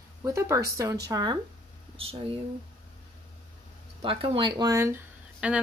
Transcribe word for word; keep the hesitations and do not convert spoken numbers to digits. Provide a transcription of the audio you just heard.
With a birthstone charm. I'll show you black and white one. And then